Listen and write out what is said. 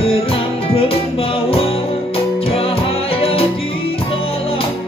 Terang pembawa cahaya di kala.